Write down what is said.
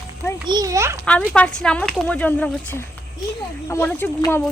আমি পারছি না, আমার কোমর যন্ত্রণা হচ্ছে, আমার মনে হচ্ছে ঘুমাবো।